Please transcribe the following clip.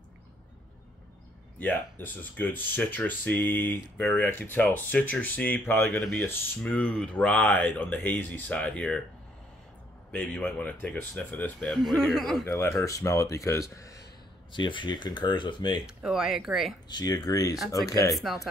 Yeah, this is good citrusy, very, I can tell, citrusy, probably going to be a smooth ride on the hazy side here. Maybe you might want to take a sniff of this bad boy here. I'm going to let her smell it because see if she concurs with me. Oh, I agree. She agrees. That's a good smell.